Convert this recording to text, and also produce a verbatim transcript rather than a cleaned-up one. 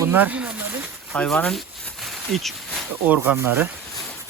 Bunlar hayvanın iç organları.